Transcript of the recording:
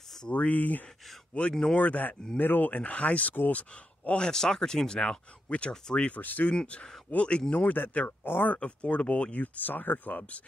Free. We'll ignore that middle and high schools all have soccer teams now, which are free for students. We'll ignore that there are affordable youth soccer clubs.